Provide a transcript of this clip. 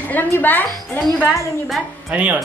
Alam niyo ba? Alam niyo ba? Alam niyo ba? Ano yun?